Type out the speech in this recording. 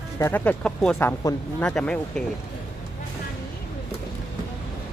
แต่ถ้าเกิดครอบครัว3คนน่าจะไม่โอเค